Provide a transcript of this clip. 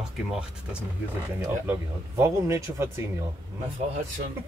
Gemacht, dass man hier so eine kleine Ablage hat. Warum nicht schon vor 10 Jahren? Meine Frau hat schon.